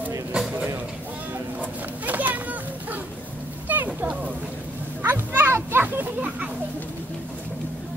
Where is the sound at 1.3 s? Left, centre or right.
Right.